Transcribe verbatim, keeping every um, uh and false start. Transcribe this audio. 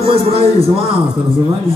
Pues por ahí se va hasta los ranchos.